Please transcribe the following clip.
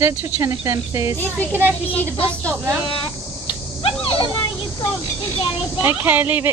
Don't touch anything, please. At least we can actually see the bus stop now. Okay, leave it.